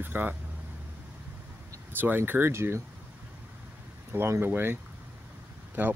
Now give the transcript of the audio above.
Got. So I encourage you along the way to help.